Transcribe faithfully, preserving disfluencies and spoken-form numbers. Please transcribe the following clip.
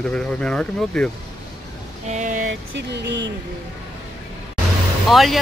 Já foi menor que o meu dedo. É, que lindo. Olha.